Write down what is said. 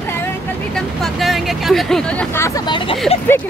Driver uncle भी एकदम पक गए होंगे कि हम लोग तीनों जन कहाँ से बैठ गए।